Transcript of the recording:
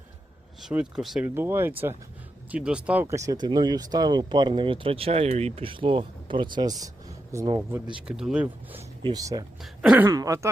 Швидко все відбувається. Ті достав касети, нові вставив, пар не витрачаю, і пішло процес, знову водички долив і все. А так.